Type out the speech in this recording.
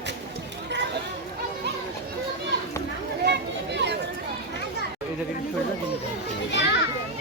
এটা।